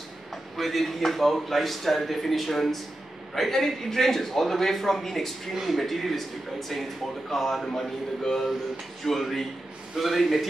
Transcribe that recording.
where they be about lifestyle definitions, right? And it ranges all the way from being extremely materialistic, right? Saying it's about the car, the money, the girl, the jewelry. Those are very material.